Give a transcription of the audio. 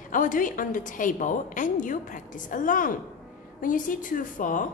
I will do it on the table and you practice along. When you see 2, 4,